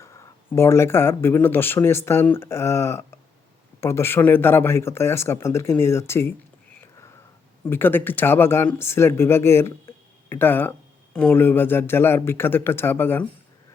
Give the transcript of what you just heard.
বড়লেখার বিভিন্ন দর্শনীয় স্থান প্রদর্শনের ধারাবাহিকতায় আজকে আপনাদেরকে নিয়ে যাচ্ছি বিখ্যাত একটি চা বাগান, সিলেট বিভাগের এটা মৌলভীবাজার জেলার বিখ্যাত একটা চা বাগান।